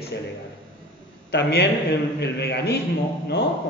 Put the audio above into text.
Sea legal. También el veganismo, ¿no?